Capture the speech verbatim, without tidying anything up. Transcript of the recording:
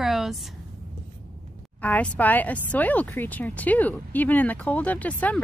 Rose. I spy a soil creature too, even in the cold of December.